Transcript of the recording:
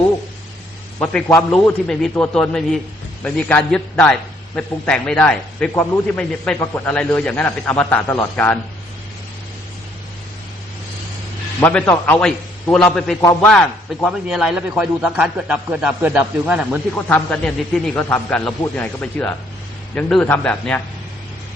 มันเป็นความรู้ที่ไม่มีตัวตนไม่มีการยึดได้ ไม่ปรุงแต่งไม่ได้ เป็นความรู้ที่ไม่ปรากฏอะไรเลยอย่างนั้นเป็นอมตะตลอดกาล มันไม่ต้องเอาไอ้ตัวเราไปเป็นความว่างเป็นความไม่มีอะไรแล้วไปคอยดูสังขารเกิดดับเกิดดับเกิดดับอยู่งั้นเหมือนที่เขาทำกันเนี่ยที่นี่เขาทำกันเราพูดยังไงก็ไม่เชื่อ ยังดื้อทำแบบเนี้ย